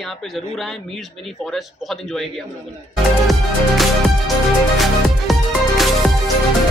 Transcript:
यहाँ पे ज़रूर आएँ, मीर्स मिनी फॉरेस्ट बहुत इंजॉय किया हम लोगों ने।